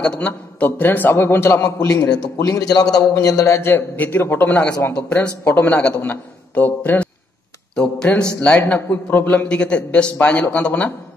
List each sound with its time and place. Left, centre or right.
0.0 s speech: centre
0.3 s a man's voice: left
1.5 s a man's voice: left
3.9 s a man's voice: left
5.4 s a man's voice: left
7.7 s speech: centre
8.4 s a man's voice: left